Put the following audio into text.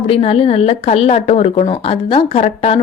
அப்படின்னாலே நல்ல கல்லாட்டம் இருக்கணும். அதுதான் கரெக்டான.